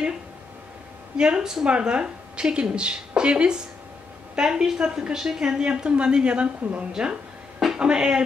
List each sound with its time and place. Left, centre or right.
1.1 s a woman's voice: centre